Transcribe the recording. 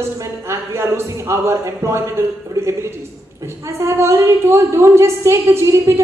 Investment and we are losing our employment abilities. As I have already told, don't just take the GDP.